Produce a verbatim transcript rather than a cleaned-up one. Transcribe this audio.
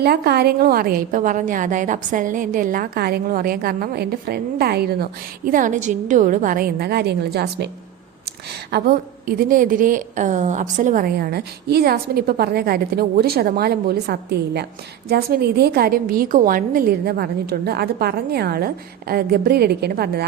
എല്ലാ കാര്യങ്ങളും അറിയാം. ഇപ്പോൾ പറഞ്ഞ, അതായത് അഫ്സലിനെ എന്റെ എല്ലാ കാര്യങ്ങളും അറിയാം, കാരണം എന്റെ ഫ്രണ്ടായിരുന്നു. ഇതാണ് ജിന്റോയോട് പറയുന്ന കാര്യങ്ങൾ ജാസ്മിൻ. അപ്പോൾ ഇതിനെതിരെ അഫ്സൽ പറയുകയാണ്, ഈ ജാസ്മിൻ ഇപ്പോൾ പറഞ്ഞ കാര്യത്തിന് ഒരു ശതമാനം പോലും സത്യമില്ല. ജാസ്മിൻ ഇതേ കാര്യം വീക്ക് വണ്ണിലിരുന്ന് പറഞ്ഞിട്ടുണ്ട്. അത് പറഞ്ഞ ആൾ ഗബ്രിയുടെ അടുക്കാണ് പറഞ്ഞത്.